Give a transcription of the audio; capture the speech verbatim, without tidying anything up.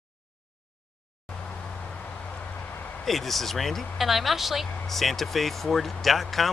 Hey, this is Randy. And I'm Ashley. Santa Fe Ford dot com.